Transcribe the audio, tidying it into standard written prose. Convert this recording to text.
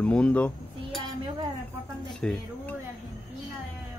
Mundo. Sí, hay amigos que se reportan de Perú, de Argentina, de